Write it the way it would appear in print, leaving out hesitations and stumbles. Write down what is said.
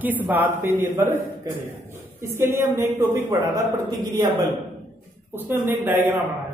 किस बात पे निर्भर करेगा। इसके लिए हमने एक टॉपिक पढ़ा था प्रतिक्रिया बल, उसमें हमने एक डायग्राम बनाया।